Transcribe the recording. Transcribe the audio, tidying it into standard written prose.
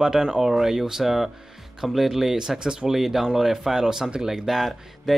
button or a user completely successfully download a file or something like that, then